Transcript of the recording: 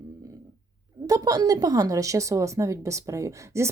Та непогано розчесувалась навіть без спрею. Зі